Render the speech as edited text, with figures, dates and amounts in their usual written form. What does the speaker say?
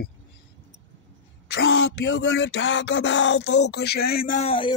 Trump, you're going to talk about Fukushima.